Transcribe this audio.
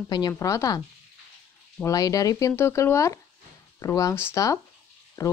Penyemprotan. Mulai dari pintu keluar, ruang staf,